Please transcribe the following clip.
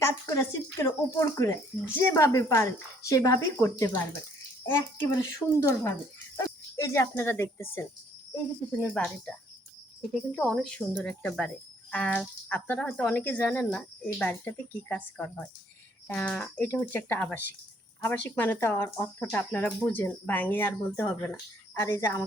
কাত করে, চিত করে, উপর করে যেভাবে পারেন সেভাবেই করতে পারবেন, একেবারে সুন্দরভাবে। এই যে আপনারা দেখতেছেন এই যে পিছনের বাড়িটা, এটা কিন্তু অনেক সুন্দর একটা বাড়ি। আর আপনারা হয়তো অনেকে জানেন না এই বাড়িটাতে কি কাজ করা হয়। এটা হচ্ছে একটা আবাসিক। আবাসিক মানে তো অর্থটা আপনারা বুঝেন, ভাঙিয়ে আর বলতে হবে না। আর এই যে আমার।